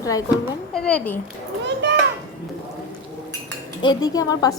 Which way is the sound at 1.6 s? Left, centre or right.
Right.